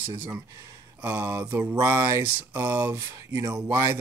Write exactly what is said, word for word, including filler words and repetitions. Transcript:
Uh, the rise of, you know, why